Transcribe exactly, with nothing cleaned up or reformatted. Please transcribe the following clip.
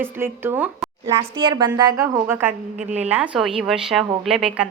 ಬಿಸಿಲಿತ್ತು. Last year ಬಂದಾಗ ಹೋಗೋಕ್ಕಾಗಿರಲಿಲ್ಲ, so ಈ ವರ್ಷ ಹೋಗಲೇಬೇಕಂತ.